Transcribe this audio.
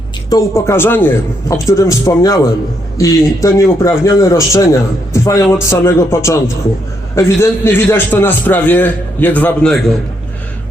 To upokarzanie, o którym wspomniałem, i te nieuprawnione roszczenia trwają od samego początku. Ewidentnie widać to na sprawie Jedwabnego.